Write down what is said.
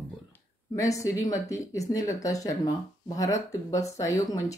मैं श्रीमती स्नेहलता शर्मा, भारत तिब्बत सहयोग मंच।